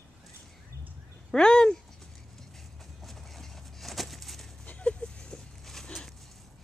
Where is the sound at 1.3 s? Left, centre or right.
Centre.